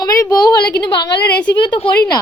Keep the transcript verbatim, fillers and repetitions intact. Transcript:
বাড়ির বউ হলে কিন্তু বাঙালির রেসিপি তো করি না।